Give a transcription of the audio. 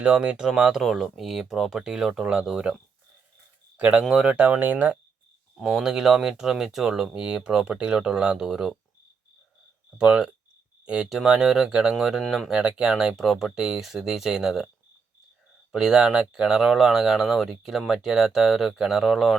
Kilometre മാത്രമേ ഉള്ളൂ ഈ പ്രോപ്പർട്ടിയിലോട്ടുള്ള ദൂരം. കിടങ്ങൂർ ടൗണിൽ നിന്ന് 3 കിലോമീറ്റർ മിച്ചമുള്ളൂ ഈ പ്രോപ്പർട്ടിയിലോട്ടുള്ള ദൂരവും. അപ്പോൾ ഏറ്റുമാനൂരും കിടങ്ങൂരിനും ഇടയ്ക്കാണ് ഈ പ്രോപ്പർട്ടി സ്ഥിതി ചെയ്യുന്നത്. അപ്പോൾ ഇതാണ് കിണറുവെള്ളമാണ് കാണുന്നത്. ഒരിക്കലും വറ്റിയാലാത്ത ഒരു കിണറുവെള്ളമാണ്.